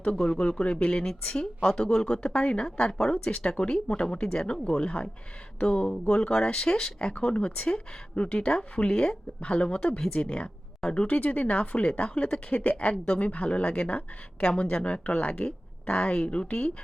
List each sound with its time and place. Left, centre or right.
0.2 s a woman's voice: centre; by 12.7 s left
12.7 s speech: centre